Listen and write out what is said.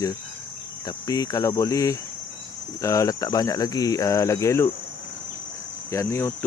Tapi kalau boleh letak banyak lagi, lagi elok. Yang ni untuk